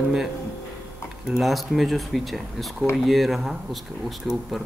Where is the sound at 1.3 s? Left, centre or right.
Centre.